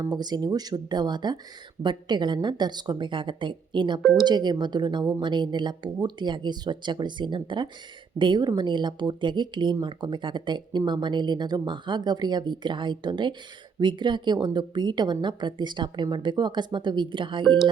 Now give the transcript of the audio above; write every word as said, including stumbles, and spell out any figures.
ಮುಗಿಸಿ ನೀವು ಶುದ್ಧವಾದ ಬಟ್ಟೆಗಳನ್ನು ಧರಿಸ್ಕೊಬೇಕಾಗತ್ತೆ. ಇನ್ನು ಪೂಜೆಗೆ ಮೊದಲು ನಾವು ಮನೆಯನ್ನೆಲ್ಲ ಪೂರ್ತಿಯಾಗಿ ಸ್ವಚ್ಛಗೊಳಿಸಿ ನಂತರ ದೇವ್ರ ಮನೆಯೆಲ್ಲ ಪೂರ್ತಿಯಾಗಿ ಕ್ಲೀನ್ ಮಾಡ್ಕೊಬೇಕಾಗತ್ತೆ. ನಿಮ್ಮ ಮನೆಯಲ್ಲಿ ಏನಾದರೂ ಮಹಾಗೌರಿಯ ವಿಗ್ರಹ ಇತ್ತು ಅಂದರೆ ವಿಗ್ರಹಕ್ಕೆ ಒಂದು ಪೀಠವನ್ನು ಪ್ರತಿಷ್ಠಾಪನೆ ಮಾಡಬೇಕು. ಅಕಸ್ಮಾತ್ ವಿಗ್ರಹ ಇಲ್ಲ.